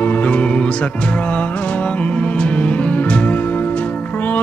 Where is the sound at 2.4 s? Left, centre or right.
Left.